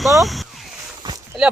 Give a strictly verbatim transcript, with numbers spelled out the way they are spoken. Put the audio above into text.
કરો. એટલે.